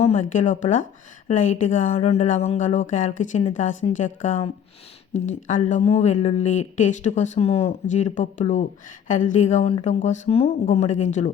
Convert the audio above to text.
మగ్గే లోపల లైట్గా 2 లవంగాలు, ఒక యాలకి, చిన్న దాల్చిన చెక్క, అల్లము, వెల్లుల్లి, టేస్ట్ కోసము జీడిపప్పులు, హెల్తీగా ఉండటం కోసము గుమ్మడి గింజలు.